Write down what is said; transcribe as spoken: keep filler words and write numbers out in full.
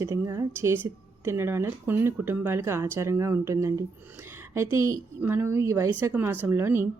ఖచ్చితంగా చేసి తినడం అనేది కొన్ని కుటుంబాలకు ఆచారంగా ఉంటుందండి. అయితే మనం ఈ వైశాఖ మాసంలోని.